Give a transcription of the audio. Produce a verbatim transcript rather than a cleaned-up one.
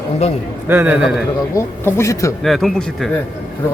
엉덩이. 네네네네. 들어가고 통풍 시트. 네, 통풍 시트. 네. 들어가.